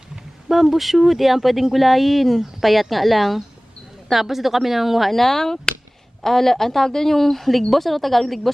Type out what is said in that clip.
Bamboo shoot. Yan, pwedeng gulayin. Payat nga lang. Tapos ito kami nanguha ng, ang tawag doon yung ligbos. Ano Tagalog ligbos?